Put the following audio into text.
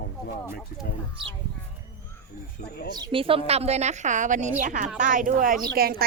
Mexicano. มีส้มตำด้วยนะคะ วันนี้มีอาหารใต้ด้วย มีแกงไต